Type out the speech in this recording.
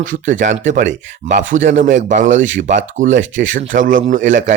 সূত্রে জানতে পারে মাহফুজা নামে এক বাংলাদেশি বাদকুল্লা স্টেশন সংলগ্ন এলাকায়।